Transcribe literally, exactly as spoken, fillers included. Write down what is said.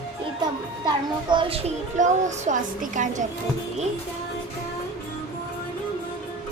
ఈ థర్మోకోల్ షీట్లో స్వస్తిక్ అని చెప్పింది.